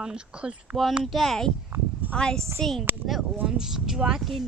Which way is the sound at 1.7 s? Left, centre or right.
Right.